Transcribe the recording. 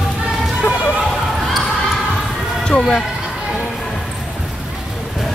做咩？